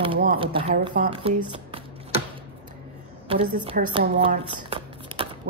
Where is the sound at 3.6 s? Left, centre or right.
Centre.